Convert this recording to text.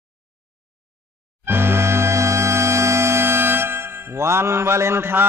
วันวาเลนไท